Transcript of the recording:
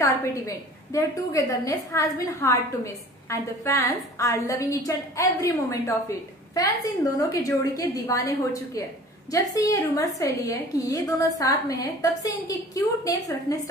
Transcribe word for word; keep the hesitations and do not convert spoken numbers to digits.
Carpet event. Their togetherness has been hard to miss and the fans are loving each and every moment of it. Fans इन दोनों के जोड़ी के दीवाने हो चुके हैं। जब से ये रूमर्स फैली है कि ये दोनों साथ में हैं, तब से इनके क्यूट नेम्स रखने।